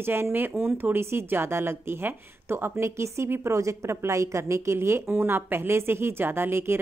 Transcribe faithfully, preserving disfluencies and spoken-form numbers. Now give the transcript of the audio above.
Design में ऊन थोड़ी सी ज़्यादा लगती है, तो अपने किसी भी प्रोजेक्ट पर अप्लाई करने के लिए ऊन आप पहले से ही ज़्यादा लेके।